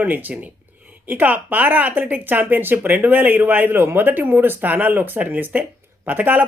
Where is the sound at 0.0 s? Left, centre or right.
Right.